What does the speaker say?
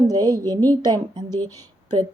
ಅಂದರೆ any time ಅಂದರೆ.